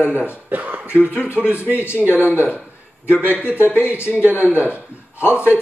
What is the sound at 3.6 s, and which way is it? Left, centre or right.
Speech, left.